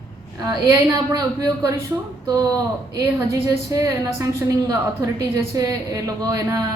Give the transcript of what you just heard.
એઆઈના આપણે ઉપયોગ કરીશું તો એ હજી જે છે એના સેન્કશનિંગ ઓથોરિટી જે છે એ લોકો એના.